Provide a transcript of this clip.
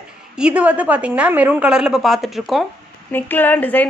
இது வந்து பார்த்தீங்கன்னா மெரூன் கலரில் இப்போ பார்த்துட்ருக்கோம். நெக்லலாம் டிசைன்.